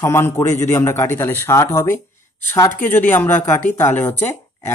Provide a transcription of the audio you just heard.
সমান করে যদি আমরা কাটি তাহলে 60 হবে, 60কে যদি আমরা কাটি তাহলে হচ্ছে।